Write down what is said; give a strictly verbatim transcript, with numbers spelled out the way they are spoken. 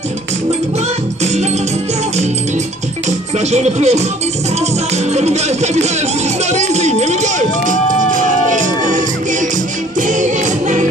Sasha on the floor. Come on guys, clap your hands. This is not easy. Here we go.